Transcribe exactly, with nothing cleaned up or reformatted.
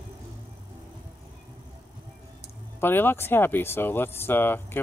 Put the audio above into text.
But he looks happy, so let's uh, give